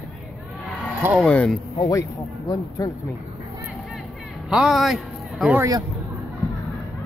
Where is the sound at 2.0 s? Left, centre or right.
Left.